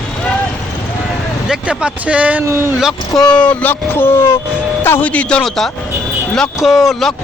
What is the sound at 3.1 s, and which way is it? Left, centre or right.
Speech, centre.